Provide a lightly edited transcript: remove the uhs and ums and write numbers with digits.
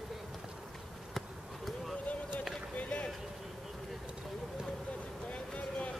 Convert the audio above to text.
Soyunma odamız açık beyler. Soyunma odamız açık, bayanlar var.